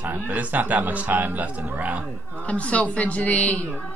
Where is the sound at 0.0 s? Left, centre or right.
Right.